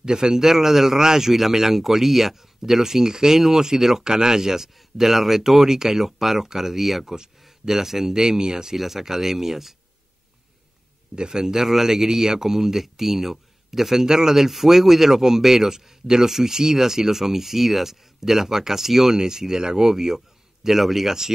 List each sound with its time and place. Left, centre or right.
0.0 s a man's voice: centre
0.4 s speech: centre
11.1 s speech: centre